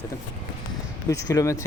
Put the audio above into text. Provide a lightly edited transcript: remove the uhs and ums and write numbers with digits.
Dedim. 3 kilometre.